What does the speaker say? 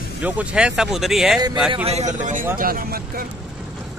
जो कुछ है सब उधर ही है, बाकी मैं उधर दिखाऊंगा। मत कर।